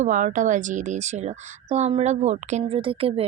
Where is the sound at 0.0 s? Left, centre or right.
Right.